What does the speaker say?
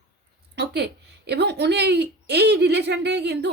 ওকে, এবং উনি এই রিলেশনটাকে কিন্তু।